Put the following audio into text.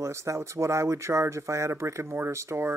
That's what I would charge if I had a brick and mortar store.